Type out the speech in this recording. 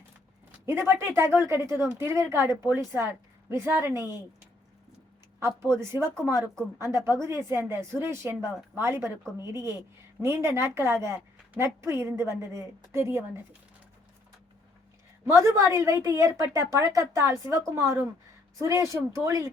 இது பற்றி தகவல் கிடைத்ததும் திருவேற்காடு போலீசார் விசாரணையை அப்போது சிவக்குமாருக்கும் அந்த பகுதியை சேர்ந்த சுரேஷ் என்பவர் வாலிபருக்கும் இடையே நீண்ட நாட்களாக நட்பு இருந்து வந்தது தெரிய வந்தது. மதுபாரில் வைத்து ஏற்பட்ட பழக்கத்தால் சிவகுமாரும் சுரேஷும் தோளில்